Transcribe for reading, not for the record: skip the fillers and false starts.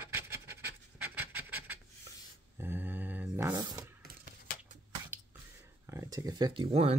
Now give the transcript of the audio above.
And nada. All right, ticket 51.